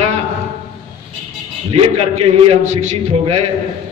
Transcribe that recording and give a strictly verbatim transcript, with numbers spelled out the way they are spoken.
ले करके ही हम शिक्षित हो गए।